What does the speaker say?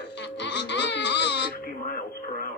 Moving northeast at 50 miles per hour.